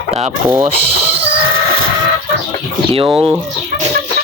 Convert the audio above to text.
Tapos, yung